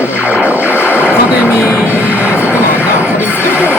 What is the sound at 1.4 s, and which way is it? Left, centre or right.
Speech, left.